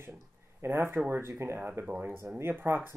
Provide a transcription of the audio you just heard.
And afterwards, you can add the Boeings and the approximate.